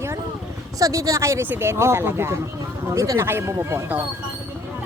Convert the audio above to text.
Yun. So dito na kayo residente talaga? Opo, dito na. Dito na kayo bumoboto.